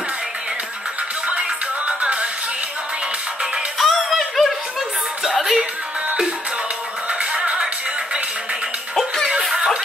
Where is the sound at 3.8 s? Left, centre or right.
Centre.